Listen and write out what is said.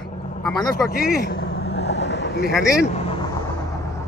Amanezco aquí, en mi jardín.